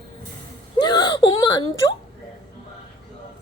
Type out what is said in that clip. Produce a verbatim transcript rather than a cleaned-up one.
엄마 안 줘?